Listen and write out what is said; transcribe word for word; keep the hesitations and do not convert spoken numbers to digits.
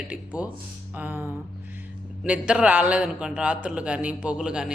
టిప్పు, నిద్ర రాలేదనుకోండి రాత్రులు కానీ పొగులు కానీ.